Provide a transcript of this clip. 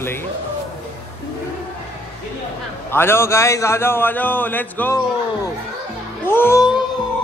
आ जाओ गाइस, आ जाओ आ जाओ, let's go.